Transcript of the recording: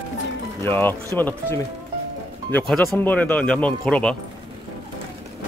이야, 푸짐하다, 푸짐해. 이제 과자 3번에다가 이제 한번 걸어봐.